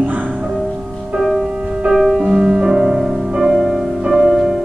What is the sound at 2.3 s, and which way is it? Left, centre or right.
Music, right.